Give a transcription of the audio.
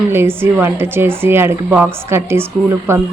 లేచి వంట చేసి ఆడికి బాక్స్ కట్టి స్కూల్కి పంపి.